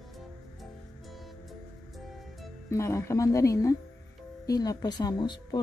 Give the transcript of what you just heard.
Naranja mandarina y la pasamos por